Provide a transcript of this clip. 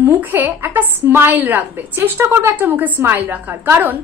মুখে একটা স্মাইল রাখবে, চেষ্টা করবে একটা মুখে স্মাইল রাখার, কারণ।